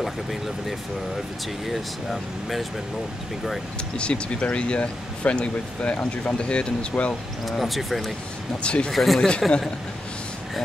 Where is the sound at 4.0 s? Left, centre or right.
Left.